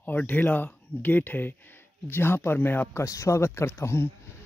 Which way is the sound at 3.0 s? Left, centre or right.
Left.